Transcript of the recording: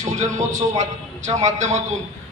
शिवजन्मोत्सवच्या माध्यमातून.